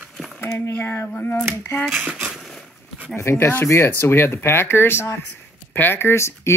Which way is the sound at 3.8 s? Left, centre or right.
Left.